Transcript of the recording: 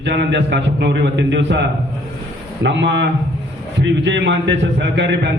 Vijayananda S ಕಾಶಪ್ಪನವರು ಇವತ್ತಿನ ದಿವಸ ನಮ್ಮ ಶ್ರೀ ವಿಜಯ ಮಹಾಂತೇಶ ಸಹಕಾರಿ ಬ್ಯಾಂಕ್.